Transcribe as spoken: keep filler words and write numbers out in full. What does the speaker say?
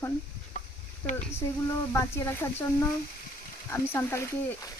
তো সেগুলো বাঁচিয়ে রাখার জন্য আমি সাঁওতালিকে।